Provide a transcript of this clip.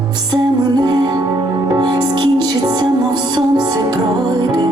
Все мине, скінчиться, мов сонце пройде.